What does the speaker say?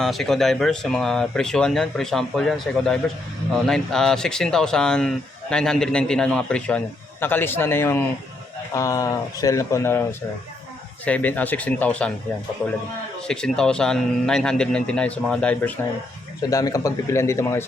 Seiko Divers, sa mga presyohan yan, for example yan, Seiko Divers, 16,999 mga presyohan yan. Nakalist na na yung sale na po na sa 7, 16,000 yan, katulad. 16,999 sa mga divers na yun. So dami kang pagpipilian dito, mga.